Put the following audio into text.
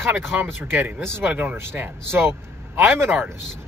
Kind of comments we're getting. This is what I don't understand. So I'm an artist.